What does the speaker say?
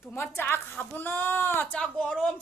তোমার চা খাবো না, চা গরম।